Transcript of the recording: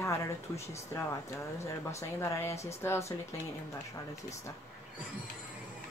Her er det to kister, jeg vet jeg. Så er det bassenget, der er det en kiste, og så litt lenger inn der så er det en kiste.